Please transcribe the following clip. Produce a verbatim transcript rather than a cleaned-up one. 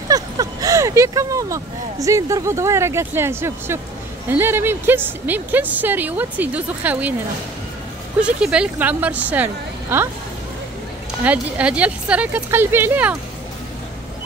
ياك ماما جاي نضربوا دويره، قالت لها شوف شوف هنا راه ما يمكنش ما يمكنش الشاريوات تيدوزو خاويين هنا، كلشي كيبان لك معمر الشاري. آه هادي هادي الحصيرة كتقلبي عليها.